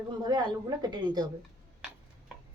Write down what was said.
এরকমভাবে আলুগুলো কেটে নিতে হবে।